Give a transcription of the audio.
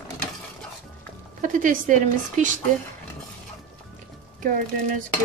Patateslerimiz pişti. Gördüğünüz gibi.